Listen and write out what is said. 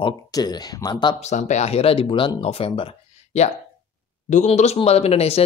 Oke, mantap sampai akhirnya di bulan November. Ya, dukung terus pembalap Indonesia.